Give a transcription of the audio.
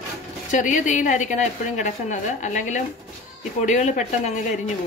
ചെറിയ തീയിലായിരിക്കണം എപ്പോഴും കിടക്കുന്നത്, അല്ലെങ്കിലും ഈ പൊടികൾ പെട്ടെന്ന് അങ്ങ് കരിഞ്ഞു പോകും.